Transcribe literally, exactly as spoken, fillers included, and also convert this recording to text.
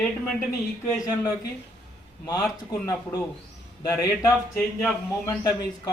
స్టేట్మెంట్ని ఈక్వేషన్లోకి మార్చుకున్నప్పుడు the rate of change of momentum is.